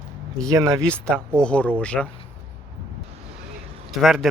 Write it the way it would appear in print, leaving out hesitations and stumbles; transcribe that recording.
Є навіс та огорожа. Тверде.